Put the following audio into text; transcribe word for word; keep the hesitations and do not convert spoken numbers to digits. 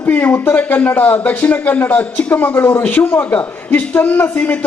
Udupi, Uttara Kannada, Dakshina Kannada, Chikkamagaluru, Shivamogga ಇಷ್ಟನ್ನ ಸೀಮಿತ.